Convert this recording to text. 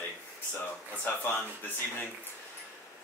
So let's have fun this evening.